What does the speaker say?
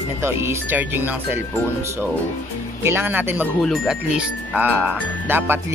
Nito is charging ng cellphone. So, kailangan natin maghulog at least dapat.